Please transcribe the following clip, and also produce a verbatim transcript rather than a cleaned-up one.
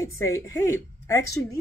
Say, hey, I actually need